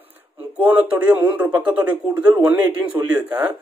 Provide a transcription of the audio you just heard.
முக்கோணத்துடைய மூன்று பக்கத்துடைய கூடுதல் 180ன்னு சொல்லியிருக்கேன்.